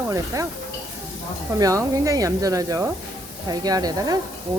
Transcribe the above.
했어요. 보면 굉장히 얌전하죠. 달걀에다가.